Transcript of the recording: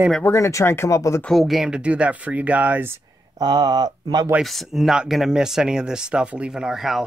Name it. We're going to try and come up with a cool game to do that for you guys. My wife's not going to miss any of this stuff leaving our house.